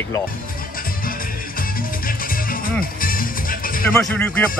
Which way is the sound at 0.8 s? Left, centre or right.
Centre.